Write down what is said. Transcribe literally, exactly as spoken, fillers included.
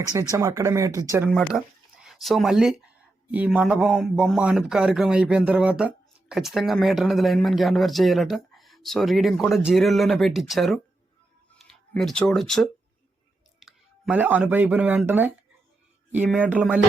Connection ఇచ్చాము, అక్కడే metre ఇచ్చారనమాట. సో మళ్ళీ ఈ మండపం బొమ్మ అనుపు కార్యక్రమం అయిపోయిన తర్వాత ఖచ్చితంగా మీటర్ అనేది లైన్ మ్యాన్కి హ్యాండ్ ఓవర్ చేయాలట. సో రీడింగ్ కూడా జీరోలోనే పెట్టించారు, మీరు చూడొచ్చు. మళ్ళీ అనుపు అయిపోయిన వెంటనే ఈ మీటర్లు మళ్ళీ.